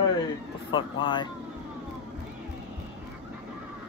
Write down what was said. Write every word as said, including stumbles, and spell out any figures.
The fuck, why?